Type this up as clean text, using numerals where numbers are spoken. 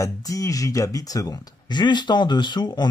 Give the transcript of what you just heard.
10 gigabits seconde. Juste en dessous, on